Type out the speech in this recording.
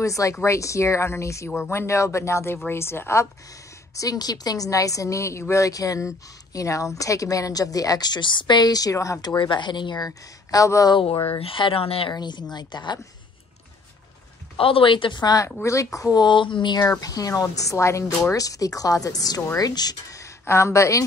Was like right here underneath your window, but now they've raised it up so you can keep things nice and neat. You really can, you know, take advantage of the extra space. You don't have to worry about hitting your elbow or head on it or anything like that. All the way at the front, really cool mirror paneled sliding doors for the closet storage. But in